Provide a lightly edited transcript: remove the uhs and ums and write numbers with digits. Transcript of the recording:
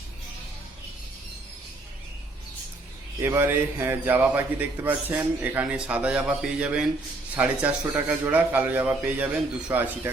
এবারে জাবা পাখি দেখতে পাচ্ছেন, এখানে সাদা জাবা পেয়ে যাবেন 450 টাকা জোড়া, কালো জাবা পেয়ে যাবেন 280 টাকা।